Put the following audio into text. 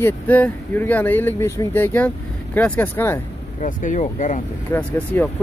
7, yurgani 55 mingta ekan. Kraskasi qanday? Kraska yo'q, garantiya. Kraskasi yo'q.